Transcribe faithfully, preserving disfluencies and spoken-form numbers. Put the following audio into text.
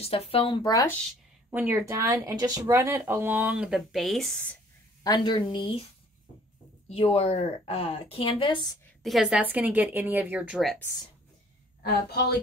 Just a foam brush when you're done, and just run it along the base underneath your uh, canvas, because that's gonna get any of your drips. Uh, poly.